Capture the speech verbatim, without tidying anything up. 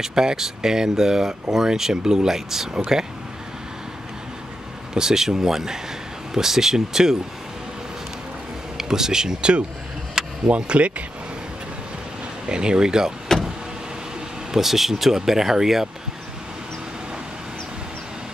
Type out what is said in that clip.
Packs and the orange and blue lights. Okay, position one, position two, position two, one click, and here we go. Position two, I better hurry up.